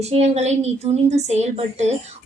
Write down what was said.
விஷயங்களை நீ துணிந்து செயல்பட்டு.